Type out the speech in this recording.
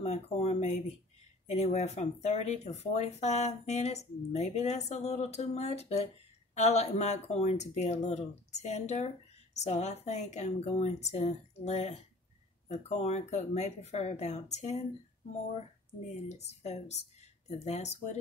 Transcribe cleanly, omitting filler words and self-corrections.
My corn maybe anywhere from 30 to 45 minutes. Maybe that's a little too much, but I like my corn to be a little tender. So I think I'm going to let the corn cook maybe for about 10 more minutes, folks. But that's what